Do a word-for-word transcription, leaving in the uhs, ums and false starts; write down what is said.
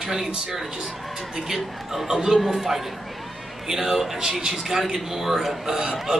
Trying to get Sarah to just to, to get a, a little more fight in her. You know, she, she's got to get more uh, uh,